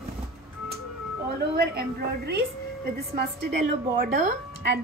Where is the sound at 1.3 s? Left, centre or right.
Right.